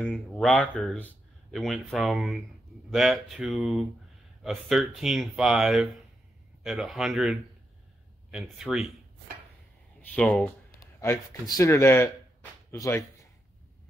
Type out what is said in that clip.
Rockers, it went from that to a 13.5 at 103. So I consider that it was like